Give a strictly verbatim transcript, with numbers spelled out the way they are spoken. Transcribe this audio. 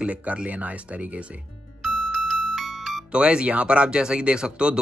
Click कर लेना इस तरीके से। तो गाइज यहाँ पर आप जैसा कि देख सकते हो।